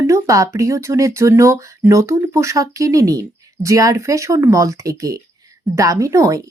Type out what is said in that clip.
বা প্রিয়জনের জন্য নতুন পোশাক কিনে নিন জিআর ফ্যাশন মল থেকে। দামে নয়।